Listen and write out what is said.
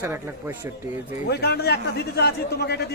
1,65,000। এই যে ওই কারণে একটা দিতে চাচ্ছি তোমাকে এটা।